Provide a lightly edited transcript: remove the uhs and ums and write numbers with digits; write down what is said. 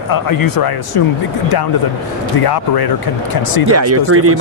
A user, I assume, down to the operator can see those. Yeah, your 3D